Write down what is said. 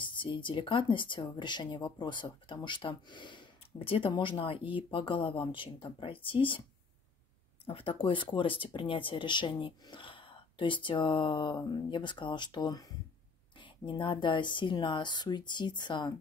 И деликатность в решении вопросов, потому что где-то можно и по головам чем-то пройтись в такой скорости принятия решений. То есть я бы сказала, что не надо сильно суетиться.